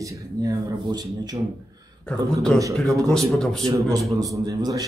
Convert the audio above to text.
Ни о работе, ни о чем. Как будто перед Господом в судный день. Возвращайся.